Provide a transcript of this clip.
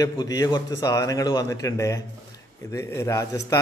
പുതിയ കുറച്ച് സാധനങ്ങൾ വന്നിട്ടുണ്ടേ. ഇത് രാജസ്ഥാൻ.